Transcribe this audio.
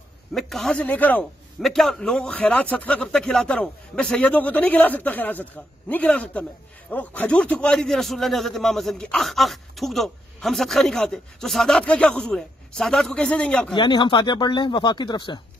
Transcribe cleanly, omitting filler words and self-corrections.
मैं कहां से लेकर आऊं? मैं क्या लोगों को खैरात सदका कब तक खिलाता रहूं? मैं सैयदों को तो नहीं खिला सकता, खैरात सदका नहीं खिला सकता मैं। वो खजूर थुकवा दी थी रसूलुल्लाह ने हज़रत इमाम हसन की, अख अख थूक दो, हम सदका नहीं खाते। तो सादात का क्या कसूर है? सादात को कैसे देंगे आप? यानी हम फातिहा पढ़ लें वफाक की तरफ से?